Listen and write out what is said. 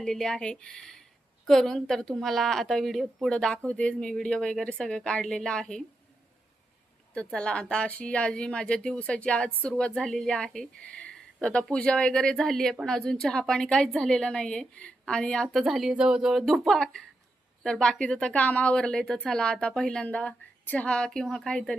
झालेले आहे करून. तर तुम्हाला आता व्हिडिओ पुढं दाखवतेच मी, व्हिडिओ वगैरे सगळं काढलेलं आहे. तर चला आता अशी आजी माझ्या दिवसाची आज सुरुवात झालेली आहे. तर आता पूजा वगैरे झाली आहे, पण अजून चहा पाणी काहीच झालेलं नाही आहे आणि आता झाली आहे जवळजवळ दुपार. तर बाकीचं तर काम आवरलं आहे. तर चला आता पहिल्यांदा चहा किंवा काहीतरी.